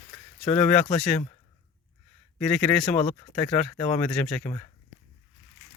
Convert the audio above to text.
Şöyle bir yaklaşayım. Bir iki resim alıp tekrar devam edeceğim çekime.